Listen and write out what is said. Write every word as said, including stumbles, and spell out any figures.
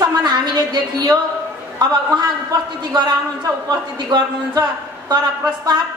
सम्म हामीले देखियो। अब उहाँ उपस्थिति गराउनुहुन्छ, उपस्थिति गर्नुहुन्छ, तर प्रस्ताव।